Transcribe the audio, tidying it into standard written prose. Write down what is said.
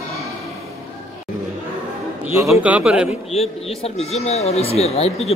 ये हम कहाँ पर है अभी? ये सर म्यूजियम है और इसके राइट पे जो।